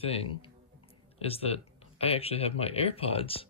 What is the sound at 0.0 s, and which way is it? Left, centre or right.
Speech, centre.